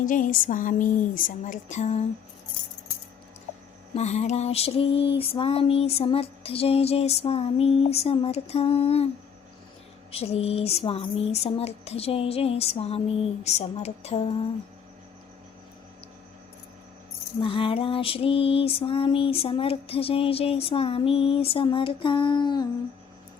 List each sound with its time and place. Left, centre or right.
0.0 s speech: left
3.9 s music: left
10.1 s music: left
17.4 s music: left